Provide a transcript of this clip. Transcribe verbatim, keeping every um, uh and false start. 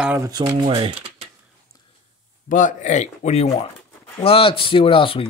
Out of its own way. But hey, what do you want? Let's see what else we